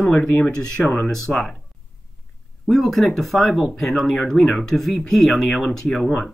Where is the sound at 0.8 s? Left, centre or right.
Centre.